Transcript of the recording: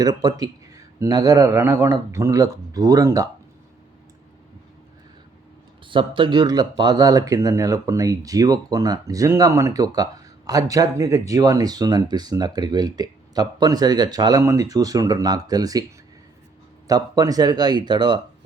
తిరుపతి నగర రణగొణ ధ్వనులకు దూరంగా సప్తగిరుల పాదాల కింద నెలకొన్న ఈ జీవకోన నిజంగా మనకి ఒక ఆధ్యాత్మిక జీవాన్ని ఇస్తుంది అనిపిస్తుంది అక్కడికి వెళ్తే. తప్పనిసరిగా చాలామంది చూసి ఉండరు నాకు తెలిసి. తప్పనిసరిగా ఈ తడవ.